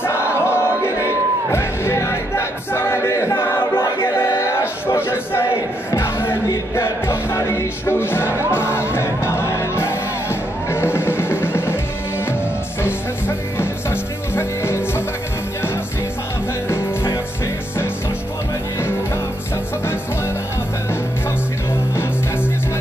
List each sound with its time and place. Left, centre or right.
0.0 s music: left
3.7 s choir: left
4.4 s a sound: left
5.9 s music: left
13.6 s music: left
16.6 s music: left